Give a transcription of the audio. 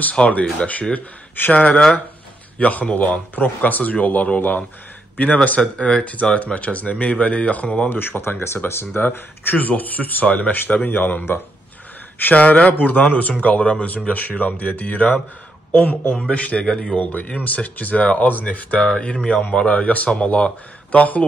Harda yerləşir? Şəhərə yaxın olan, probkasız yolları olan, Binə və Sədərək Ticarət Mərkəzinə, Meyvəliyə yaxın olan Lökbatan qəsəbəsində 233 saylı məktəbin yanında. Şəhərə buradan özüm qalıram, özüm yaşayıram deyə deyirəm. 10-15 dəqiqəlik yoldur. 28-ə, Azneftə, 20 yanvara, Yasamala daxil.